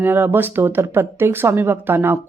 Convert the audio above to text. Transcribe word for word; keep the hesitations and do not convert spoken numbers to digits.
बसतो तर प्रत्येक स्वामी भक्तांना.